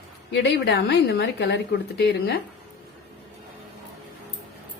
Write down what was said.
இடைவிடாம இந்த மாதிரி கிளறி கொடுத்துட்டே இருங்க.